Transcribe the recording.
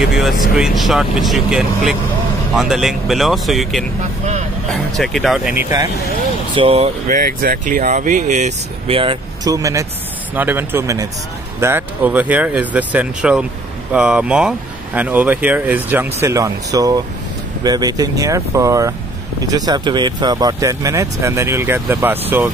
Give you a screenshot which you can click on the link below so you can check it out anytime. So where exactly are we is we are 2 minutes, not even 2 minutes. That over here is the Central Mall, and over here is Jungceylon. So we're waiting here for, you just have to wait for about 10 minutes and then you'll get the bus. So